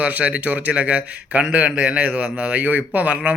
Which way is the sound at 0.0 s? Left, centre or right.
Centre.